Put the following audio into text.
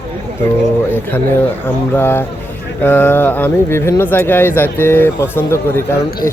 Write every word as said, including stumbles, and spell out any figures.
তো এখানে আমরা আমি বিভিন্ন জায়গায় যাইতে পছন্দ করি, কারণ।